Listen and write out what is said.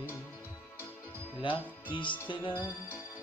L'artiste est là.